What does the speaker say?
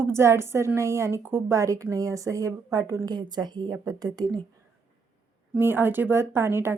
खूप जाडसर नाही आणि खूप बारीक नाही असं हे वाटून घ्यायचं आहे या पद्धतीने. मी अजिबात पाणी टाक.